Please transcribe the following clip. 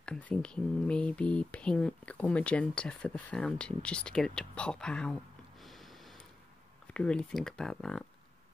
I'm thinking maybe pink or magenta for the fountain, just to get it to pop out. I have to really think about that.